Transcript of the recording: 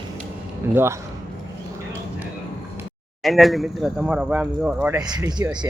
જો ફાઇનલી મિત્રો, તમારો ભાઈ આમ જો રોડે ચડી ગયો છે.